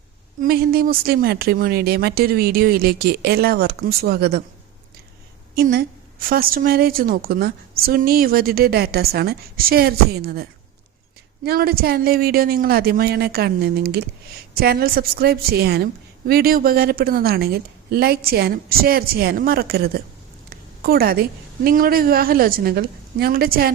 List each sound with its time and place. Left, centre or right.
0.4 s a woman's voice: right
5.5 s a woman's voice: right
11.4 s a woman's voice: right